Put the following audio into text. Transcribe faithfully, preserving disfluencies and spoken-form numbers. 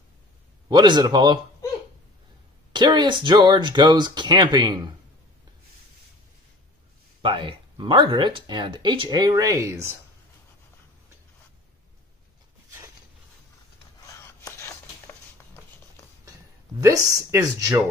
What is it, Apollo? Curious George Goes Camping by Margaret and H A. Reyes. This is George.